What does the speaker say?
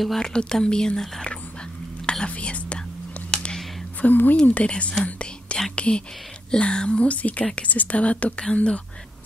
Llevarlo también a la rumba, a la fiesta. Fue muy interesante, ya que la música que se estaba tocando.